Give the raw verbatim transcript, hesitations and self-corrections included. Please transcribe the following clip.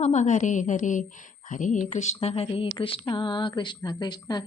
Hare Hare, Hare Krishna Hare Krishna Krishna Krishna.